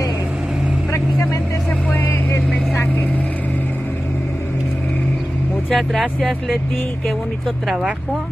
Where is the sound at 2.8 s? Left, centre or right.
Left.